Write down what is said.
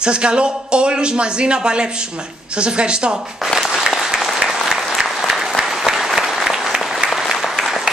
Σας καλώ όλους μαζί να παλέψουμε. Σας ευχαριστώ.